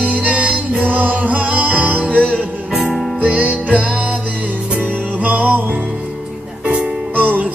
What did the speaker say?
And your hunger, they're driving you home. Oh.